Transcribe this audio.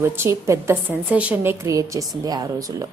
వచ్చి పెద్ద సెన్సేషన్నే క్రియేట్ చేసింది ఆ రోజుల్లో.